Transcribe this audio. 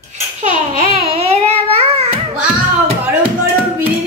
হ্যাঁ বাবা। ওয়াও, গরম গরম বিরিয়ানি।